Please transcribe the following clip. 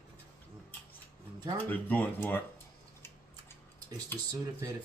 I'm telling you. It's going for it. It's the Sudafed.